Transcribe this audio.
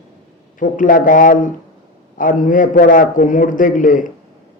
ফোকলা গাল আর নুয়ে পড়া কোমর দেখলে।